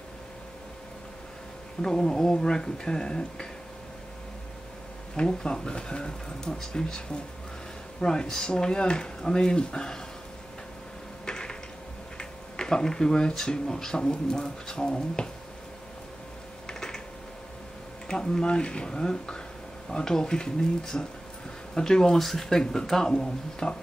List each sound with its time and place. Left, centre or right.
1.8 s speech: centre
5.2 s speech: centre
8.0 s speech: centre
11.2 s a sound: centre
12.2 s speech: centre
16.6 s typing: centre
18.0 s speech: centre
23.6 s speech: left